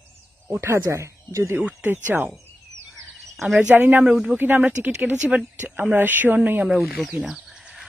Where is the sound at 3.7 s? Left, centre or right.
Right.